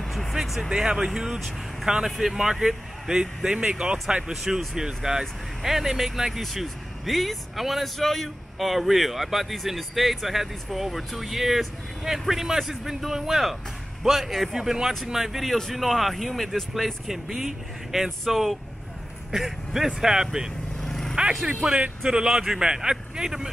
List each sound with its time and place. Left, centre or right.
0.0 s a sound: centre
0.6 s speech: centre
4.3 s speech: centre
20.8 s vehicle: centre
21.5 s speech: centre